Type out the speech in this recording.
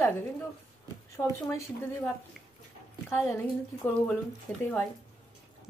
লাগে, কিন্তু সব সময় সিদ্ধ দিয়ে ভাত খাওয়া যায় না, কিন্তু কী করবো বলুন, খেতেই হয়।